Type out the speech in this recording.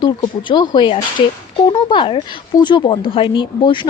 দুর্গাপুজো হয়ে আসছে, কোনোবার পুজো বন্ধ হয়নি। বৈষ্ণব।